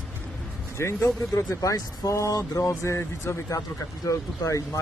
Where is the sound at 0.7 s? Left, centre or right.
Left.